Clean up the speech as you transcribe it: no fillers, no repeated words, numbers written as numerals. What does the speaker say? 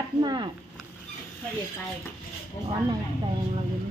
มาก อ๋อในแปลงเรายัง